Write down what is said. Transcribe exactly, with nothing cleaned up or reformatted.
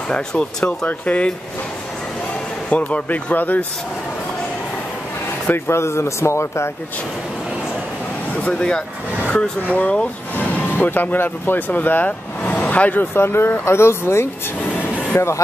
The actual Tilt Arcade. One of our big brothers. Big brothers in a smaller package. Looks like they got Cruis'n World, which I'm gonna have to play some of that. Hydro Thunder. Are those linked? We have a